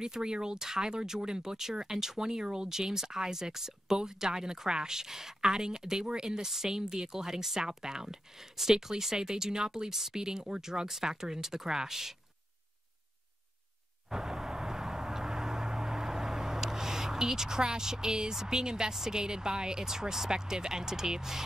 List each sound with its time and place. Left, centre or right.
0.0 s speech: right
6.4 s speech: centre
14.0 s vehicle: centre
18.9 s speech: right